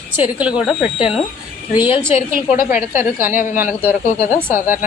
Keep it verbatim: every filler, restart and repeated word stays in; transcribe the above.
చెరుకులు కూడా పెట్టాను. రియల్ చెరుకులు కూడా పెడతారు, కానీ అవి మనకు దొరకవు కదా సాధారణ.